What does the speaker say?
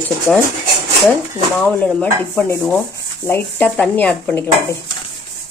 வச்சுருக்கேன். இப்போ இந்த மாவில் நம்ம டிப் பண்ணிவிடுவோம். லைட்டாக தண்ணி ஆட் பண்ணிக்கலாம். அப்படியே.